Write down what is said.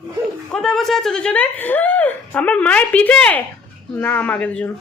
কোথায় বসে আছো দুজনে? আমার মায়ের পিঠে? না, আমাকে দুজন।